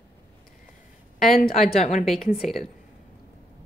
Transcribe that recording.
And I don't want to be conceited.